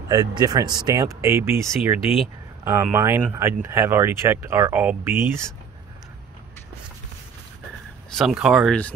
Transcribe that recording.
a different stamp, A, B, C, or D. Mine, I have already checked, are all B's. Some cars